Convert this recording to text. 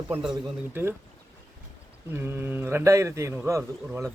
பண்ணுறதுக்கு வந்துக்கிட்டு 2500 ரூவா வருது ஒரு வலை.